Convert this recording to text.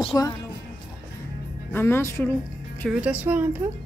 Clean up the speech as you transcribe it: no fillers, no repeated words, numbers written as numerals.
Pourquoi? Ah mince, Loulou, tu veux t'asseoir un peu?